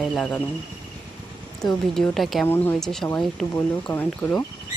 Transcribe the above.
লাগানো। তো ভিডিওটা কেমন হয়েছে সবাই একটু বলো, কমেন্ট করো।